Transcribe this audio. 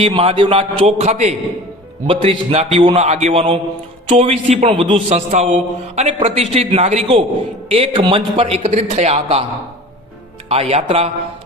મહાદેવના ચોક ખાતે 32 જ્ઞાતિઓના આગેવાનો, 24થી પણ વધુ સંસ્થાઓ અને પ્રતિષ્ઠિત નાગરિકો એક મંચ પર એકત્રિત થયા હતા. આ યાત્રા.